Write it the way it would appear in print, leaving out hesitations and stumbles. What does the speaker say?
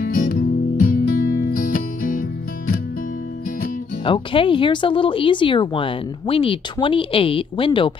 Okay, here's a little easier one. We need 28 window